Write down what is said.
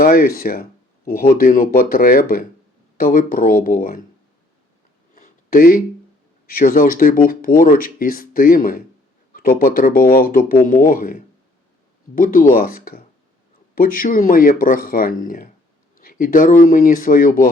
Звертаюся в годину потреби та випробувань. Ти, що завжди був поруч із тими, хто потребував допомоги, будь ласка, почуй моє прохання і даруй мені свою.